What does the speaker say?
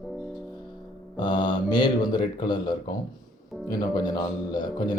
மேல் வந்து ரெட் கலரில் இருக்கும். இன்னும் கொஞ்ச நாளில் கொஞ்ச.